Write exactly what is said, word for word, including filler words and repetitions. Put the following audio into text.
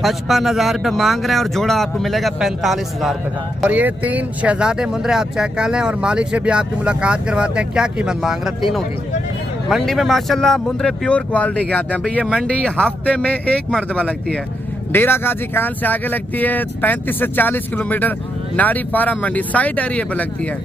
पचपन हजार रुपये मांग रहे हैं और जोड़ा आपको मिलेगा पैंतालीस हजार रुपये का। और ये तीन शहजादे मुंदरे आप चेक कर लें और मालिक से भी आपकी मुलाकात करवाते हैं, क्या कीमत मांग रहे हैं तीनों की। मंडी में माशाल्लाह मुंदरे प्योर क्वालिटी के आते हैं। भाई ये मंडी हफ्ते में एक मरतबा लगती है, डेरा गाजी खान से आगे लगती है, पैंतीस से चालीस किलोमीटर नाड़ी फार्म मंडी साइड एरिया पर लगती है।